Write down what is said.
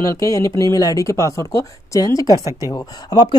के यानी अपने ईमेल आईडी के पासवर्ड को चेंज कर सकते हो। अब आपके